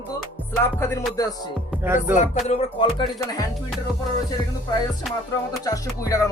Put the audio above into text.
কিন্তু স্ল্যাব খাদির মধ্যে আসছে। স্ল্যাব খাদির উপর কলকা ডিজাইন, হ্যান্ড প্রিন্টের উপরে রয়েছে। এটা কিন্তু প্রাইস আসছে মাত্র আমাদের 420 টাকার।